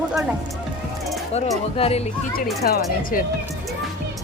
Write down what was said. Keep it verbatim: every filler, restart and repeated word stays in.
પર્વ વઘારેલી ખીચડી ખાવાની છે.